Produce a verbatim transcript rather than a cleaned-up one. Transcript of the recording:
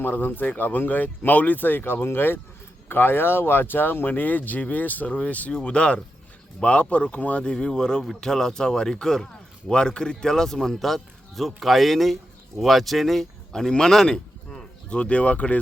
महाराजांचा एक अभंग आहे, माऊलीचा एक अभंग आहे. काया वाचा मने जीवे सर्वेसी उदार, बाप रुक्मादेवी वर विठ्ठलाचा वारीकर. वारकरी त्यालाच म्हणतात जो कायेने, वाचेने आणि मनाने जो देवाकडे.